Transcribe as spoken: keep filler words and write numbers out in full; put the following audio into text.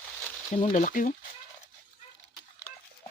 Yan oh, lalaki oh.